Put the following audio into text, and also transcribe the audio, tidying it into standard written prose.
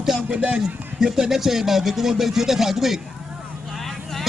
Cam quần đen, Hiệp Tân FC bảo vệ cầu môn bên phía tay phải quý vị.